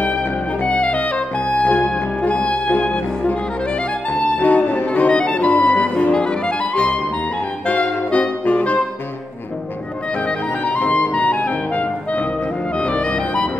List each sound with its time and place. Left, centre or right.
0.7 s music: left
4.4 s music: left
5.1 s clarinet: left
6.1 s music: centre
10.2 s music: left
10.8 s clarinet: left
12.7 s music: left